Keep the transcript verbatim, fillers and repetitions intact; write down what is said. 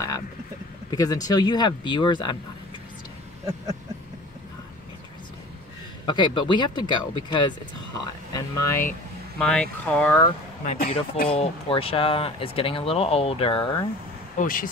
Because until you have viewers, I'm not interested. Not interested. Okay, but we have to go because it's hot. And my, my car, my beautiful Porsche, is getting a little older. Oh, she's